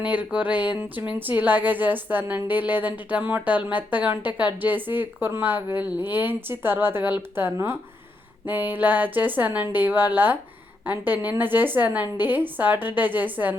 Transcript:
పన్నీర్ కూర ఇంచుమించు ఇలాగే చేస్తానండి. లేదంటే టమోటాలు మెత్తగా ఉంటే కట్ చేసి కుర్మా వేయించి తర్వాత కలుపుతాను. నేను ఇలా చేశానండి ఇవాళ. అంటే నిన్న చేశానండి, సాటర్డే చేశాను.